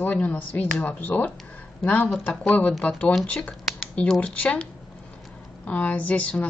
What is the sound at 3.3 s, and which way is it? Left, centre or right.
Computer keyboard, centre.